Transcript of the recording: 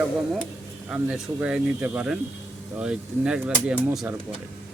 এরকমও আপনি শুকাই নিতে পারেন ওই ন্যাকড়া দিয়ে মোছার পরে।